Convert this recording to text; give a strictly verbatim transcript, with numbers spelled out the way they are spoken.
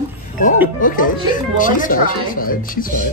Oh, okay. She's willing to try. She's fine. She's fine. She's fine.